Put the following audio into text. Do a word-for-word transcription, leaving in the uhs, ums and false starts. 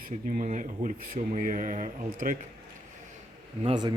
Сьогодні у мене Гольф сім Alltrack на заміну.